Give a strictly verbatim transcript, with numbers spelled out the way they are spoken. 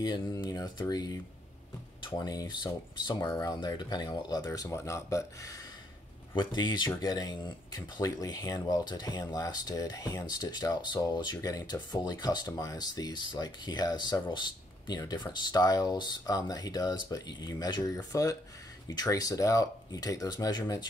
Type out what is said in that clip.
And you know, three twenty, so somewhere around there, depending on what leathers and whatnot. But with these, you're getting completely hand welted, hand lasted, hand stitched outsoles. You're getting to fully customize these. Like, he has several, you know, different styles um, that he does, but you, you measure your foot, you trace it out, you take those measurements,